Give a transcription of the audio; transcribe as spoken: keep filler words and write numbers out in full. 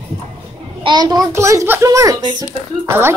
And door close button works. So they put the food I like.